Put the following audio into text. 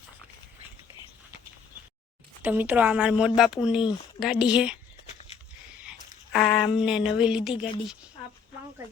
તો મિત્રો, આ મારા મોટ બાપુની ગાડી છે. આ અમને નવી લીધી ગાડી.